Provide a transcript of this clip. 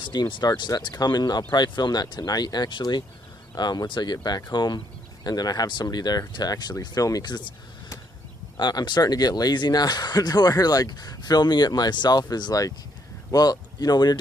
Steam starts. That's coming. I'll probably film that tonight, actually, once I get back home. And then I have somebody there to actually film me, because I'm starting to get lazy now to where like filming it myself is like, well, you know, when you're